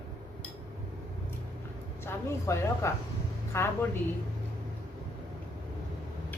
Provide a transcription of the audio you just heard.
สามีข่อยแล้วก็ขาบ่ดี